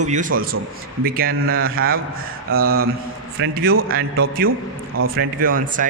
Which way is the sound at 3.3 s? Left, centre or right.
Right.